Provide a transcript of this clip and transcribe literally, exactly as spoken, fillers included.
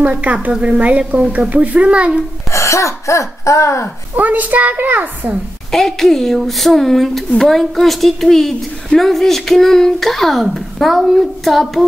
Uma capa vermelha com um capuz vermelho. Ha, ha, ha. Onde está a graça? É que eu sou muito bem constituído. Não vês que não me cabe? Mal me tapa.